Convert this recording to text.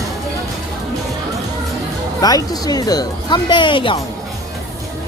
나이트 실드 3대 0.